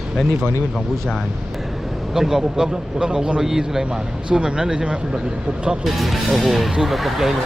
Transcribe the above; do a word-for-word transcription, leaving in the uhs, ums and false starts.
และนี่ฝั่งนี้เป็นฝั่งผู้ชาย ต้องขอบต้องต้องขอบคุณวายีสุไลมานซูมแบบนั้นเลยใช่ไหม แบบนี้ผมชอบสูบ โอ้โหซูมแบบตกใจเลย